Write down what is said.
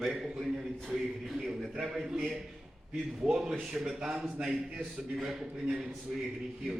Викуплення від своїх гріхів. Не треба йти під воду, щоб там знайти собі викуплення від своїх гріхів.